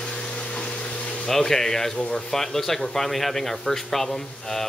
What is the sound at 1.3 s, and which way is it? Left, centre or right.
Speech, centre.